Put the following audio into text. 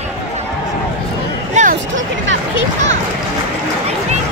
No, I was talking about Peter.